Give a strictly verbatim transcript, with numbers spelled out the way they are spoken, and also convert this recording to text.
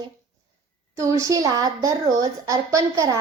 तुळशीला दररोज अर्पण करा.